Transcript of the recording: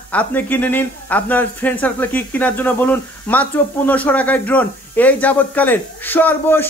আপনি কিনে নিন, আপনার ফ্রেন্ড সার্কেলে কি কেনার জন্য বলুন। মাত্র 1500 টাকায় ড্রোন, এই যাবৎকালের সর্ব।